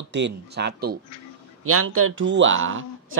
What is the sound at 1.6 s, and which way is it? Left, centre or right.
Speech, right.